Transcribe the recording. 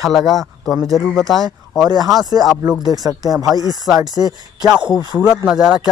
लगा तो हमें ज़रूर बताएं। और यहाँ से आप लोग देख सकते हैं भाई इस साइड से क्या खूबसूरत नज़ारा, क्या।